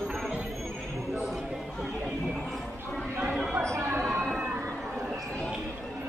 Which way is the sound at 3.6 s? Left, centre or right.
Right.